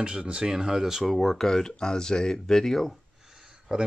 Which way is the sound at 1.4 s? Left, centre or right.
Centre.